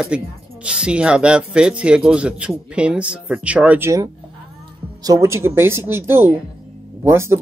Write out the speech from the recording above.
To see how that fits. Here goes the two pins for charging. So what you could basically do, once the